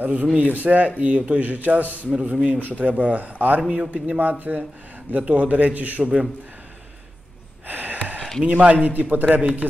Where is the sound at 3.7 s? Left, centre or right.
Right.